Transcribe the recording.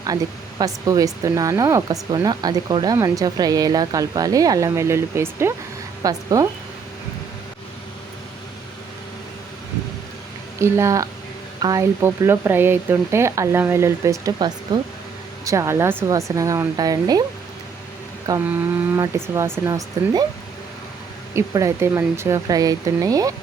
అది పసుపు వేస్తున్నాను ఒక స్పూను. అది కూడా మంచిగా ఫ్రై అయ్యేలా కలపాలి. అల్లం వెల్లుల్లి పేస్ట్, పసుపు. ఇలా ఆయిల్ పోపులో ఫ్రై అవుతుంటే అల్లం వెల్లుల్లి పేస్ట్, పసుపు చాలా సువాసనగా ఉంటాయండి. కమ్మటి సువాసన వస్తుంది. ఇప్పుడైతే మంచిగా ఫ్రై అవుతున్నాయి.